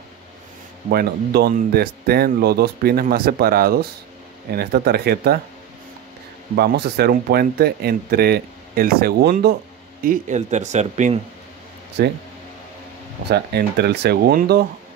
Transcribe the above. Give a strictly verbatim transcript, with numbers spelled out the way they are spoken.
Bueno, donde estén los dos pines más separados en esta tarjeta, vamos a hacer un puente entre el segundo y el tercer pin, ¿sí? O sea, entre el segundo.